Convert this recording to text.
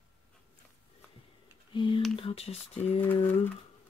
And I'll just do